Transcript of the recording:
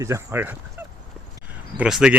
Diyeceğim bak. Burası da.